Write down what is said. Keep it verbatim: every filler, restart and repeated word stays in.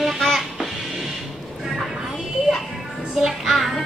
Kayak apaan tuh ya? Jelek amat.